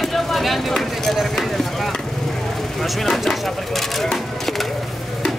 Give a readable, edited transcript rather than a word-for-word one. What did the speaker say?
ماشوم.